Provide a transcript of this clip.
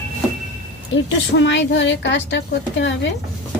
একটু সময় ধরে কাজটা করতে হবে।